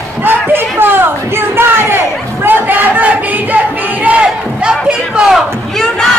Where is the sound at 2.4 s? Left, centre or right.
Right.